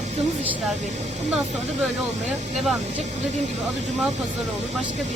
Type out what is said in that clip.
Yaptığımız işler benim. Bundan sonra da böyle olmaya devam edecek. Bu dediğim gibi adı Cuma Pazarı olur. Başka bir